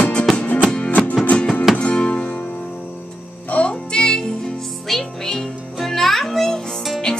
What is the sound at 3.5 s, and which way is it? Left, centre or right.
Music, left.